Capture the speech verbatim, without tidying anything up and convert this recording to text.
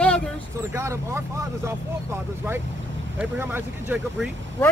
Fathers. So the God of our fathers, our forefathers, right? Abraham, Isaac, and Jacob, read. Right.